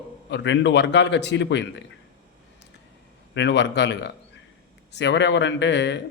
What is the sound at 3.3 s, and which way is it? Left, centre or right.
Speech, left.